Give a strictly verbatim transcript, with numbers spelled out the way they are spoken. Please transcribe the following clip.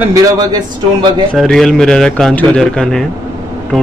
Mirror work है, stone work है। Sir real mirror है, कांच का जरकन है।